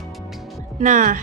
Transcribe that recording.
Nah,